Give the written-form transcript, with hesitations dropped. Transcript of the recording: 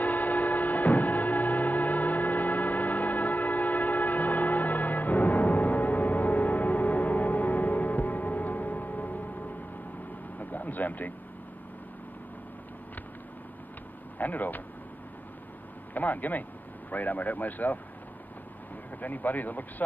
The gun's empty. Hand it over. Come on, gimme. Afraid I might hurt myself? You hurt anybody that looks